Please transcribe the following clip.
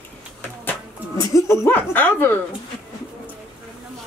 Whatever.